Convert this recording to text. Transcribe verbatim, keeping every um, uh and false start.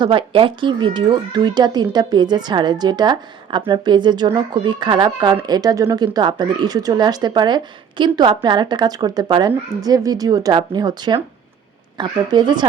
অথবা একই ভিডিও দুইটা তিনটা পেজে ছাড়ে, যেটা আপনার পেজের জন্য খুবই খারাপ, কারণ এটার জন্য কিন্তু আপনাদের ইস্যু চলে আসতে পারে। কিন্তু আপনি আরেকটা কাজ করতে পারেন, যে ভিডিওটা আপনি হচ্ছে আপনার পেজে।